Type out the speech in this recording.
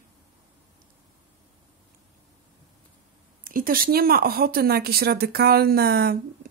I też nie ma ochoty na jakieś radykalne